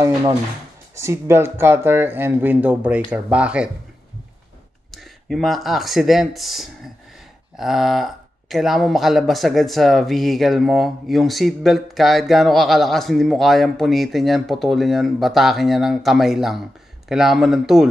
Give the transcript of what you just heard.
Kayo nun. Seatbelt cutter and window breaker. Bakit? Yung mga accidents, kailangan mo makalabas agad sa vehicle mo. Yung seatbelt, kahit gaano kakalakas, hindi mo kayang punitin yan, putulin yan, batakin yan ng kamay lang. Kailangan mo ng tool.